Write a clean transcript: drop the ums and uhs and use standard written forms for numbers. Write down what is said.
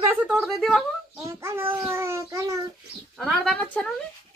वैसे तोड़ दे दी बाबू। अनारदाना अच्छा ना।